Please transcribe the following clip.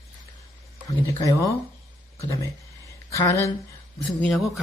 확인될까요? 그 다음에 가는 무슨 극이냐고?